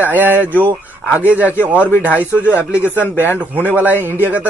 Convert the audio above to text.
आया है, जो आगे जाके और भी 250 जो एप्लीकेशन बैंड होने वाला है इंडिया का।